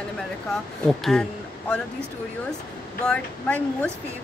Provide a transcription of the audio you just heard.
America, and all of these studios. But my most favorite.